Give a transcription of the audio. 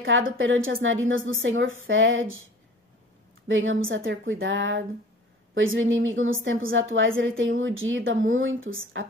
Pecado perante as narinas do Senhor fede. Venhamos a ter cuidado, pois o inimigo nos tempos atuais ele tem iludido a muitos a